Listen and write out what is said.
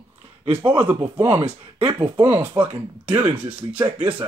As far as the performance, it performs fucking diligently. Check this out.